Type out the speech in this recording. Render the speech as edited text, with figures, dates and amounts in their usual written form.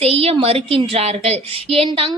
செய்ய மறுக்கின்றார்கள். என்.